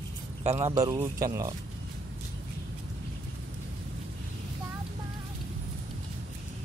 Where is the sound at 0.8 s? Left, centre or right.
Centre.